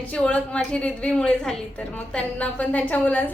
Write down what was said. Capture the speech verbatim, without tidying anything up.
त्यांची ओळख माझी रिद्वीमुळे झाली, तर मग त्यांना पण त्यांच्या मुलांसाठी.